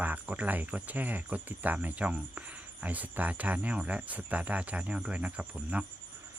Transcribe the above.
ฝากกดไลค์กดแชร์กดติดตามให้ช่อง ไอสตาร์ชาแนลและสตาร์ด้าชาแนลด้วยนะครับผมเนาะ